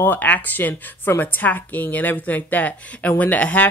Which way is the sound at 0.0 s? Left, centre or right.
Left.